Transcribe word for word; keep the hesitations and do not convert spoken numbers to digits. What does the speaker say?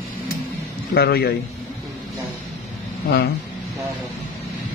Klaro, yoy. Klaro. Ha? Klaro.